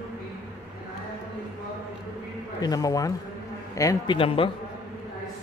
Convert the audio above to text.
Pin number 1 and pin number.